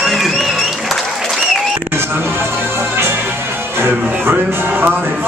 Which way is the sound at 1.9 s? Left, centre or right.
Right.